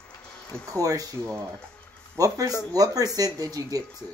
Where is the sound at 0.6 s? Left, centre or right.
Right.